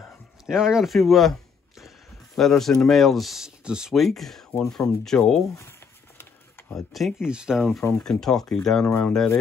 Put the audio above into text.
Yeah, I got a few letters in the mail this week. One from Joe. I think he's down from Kentucky, down around that